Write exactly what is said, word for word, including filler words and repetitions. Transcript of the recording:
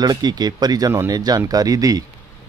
लड़की के परिजनों ने जानकारी दी।